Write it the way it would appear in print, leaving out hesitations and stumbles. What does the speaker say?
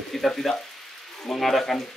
Kita tidak mengadakan.